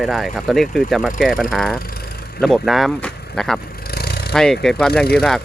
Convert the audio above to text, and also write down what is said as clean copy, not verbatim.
ไม่ได้ครับ ตอนนี้คือจะมาแก้ปัญหา ระบบน้ำนะครับ ให้เกิดความยั่งยืนว่า